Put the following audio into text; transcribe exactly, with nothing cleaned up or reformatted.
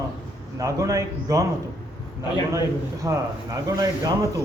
નાગોણા એક ગામ હતું. નાગોણા એક, હા, નાગોણા એક ગામ હતું.